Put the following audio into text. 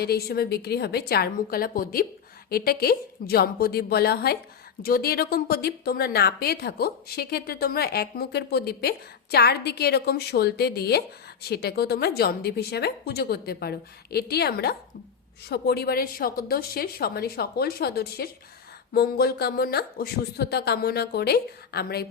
এই সময় বিক্রি হবে চার মুখালা প্রদীপ, এটাকে যমপ্রদীপ বলা হয়। যদি এরকম প্রদীপ তোমরা না পেয়ে থাকো, সেক্ষেত্রে তোমরা এক মুখের প্রদীপে চারদিকে এরকম সলতে দিয়ে সেটাকেও তোমরা যমদীপ হিসাবে পুজো করতে পারো। এটি আমরা সপরিবারের সদস্যের মানে সকল সদস্যের মঙ্গল কামনা ও সুস্থতা কামনা করে আমরা এই।